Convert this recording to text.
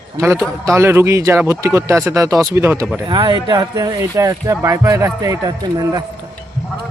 তাহলে রুগী যারা ভর্তি করতে আসে তাহলে তো অসুবিধা হতে পারে। হ্যাঁ, এটা হচ্ছে বাইপাস রাস্তা, এটা হচ্ছে মেন রাস্তা।